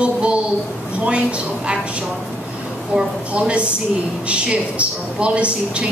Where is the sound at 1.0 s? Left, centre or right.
Centre.